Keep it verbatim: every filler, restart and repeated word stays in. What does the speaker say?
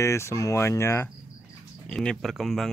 Semuanya ini perkembangan.